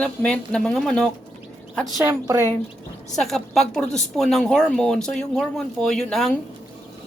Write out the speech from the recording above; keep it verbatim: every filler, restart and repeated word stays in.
Development ng mga manok at syempre sa pag-produce po ng hormone. So yung hormone po, yun ang